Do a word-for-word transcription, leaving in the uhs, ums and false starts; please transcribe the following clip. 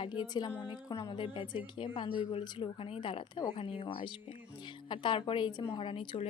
দাঁড়িয়েছিলাম অনেকক্ষণ আমাদের ব্যাচে গিয়ে, বান্ধবী বলেছিল ওখানেই দাঁড়াতে, ওখানেই ও আসবে। আর তারপরে এই যে মহারানী চলে।